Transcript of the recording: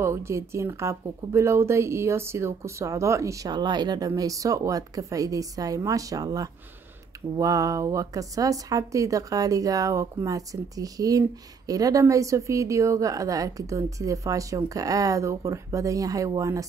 Waa ujeediin qaabku ku bilowday iyo siduu ku socdo. Insha Allah ila dhameyso, waad ka faa-iideysaay, maasha Allah. Waa kasa asxaabteyda qaaliga, waa ku mahadsantihiin. Ila dhameyso videoga, adaa arki doontida. Fashionka aada u qurux badan yahay, waana.